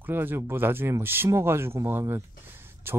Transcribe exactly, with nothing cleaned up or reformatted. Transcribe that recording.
그래가지고 뭐 나중에 뭐 심어가지고 막 하면.